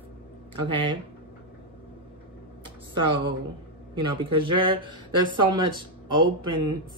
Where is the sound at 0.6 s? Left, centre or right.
Centre.